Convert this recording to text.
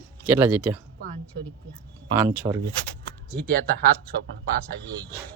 કેટલા જીત્યા? 500 રૂપિયા. 500 રૂપિયા જીત્યા હતા 700, પણ પાછા આવી ગયા.